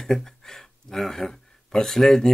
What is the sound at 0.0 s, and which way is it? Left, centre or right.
Speech, centre.